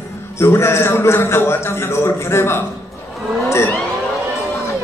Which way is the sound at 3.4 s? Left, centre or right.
Left.